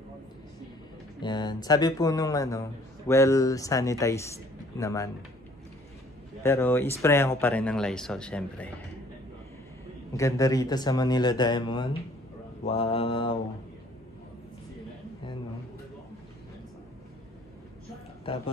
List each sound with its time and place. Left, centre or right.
1.2 s speech: centre
6.4 s speech: centre
10.1 s speech: centre
12.6 s mantra: left